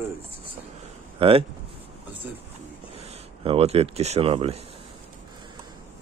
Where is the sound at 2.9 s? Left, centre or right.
Right.